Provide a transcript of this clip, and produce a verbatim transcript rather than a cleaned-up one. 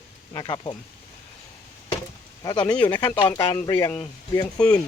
นะครับผม แล้วตอนนี้อยู่ในขั้นตอนการเรียงเรียงฟืน